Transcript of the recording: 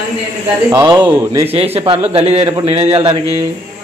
అవు, నేను చేసే పనులు గలీజ్ అయినప్పుడు నేనేం చేయాలి దానికి?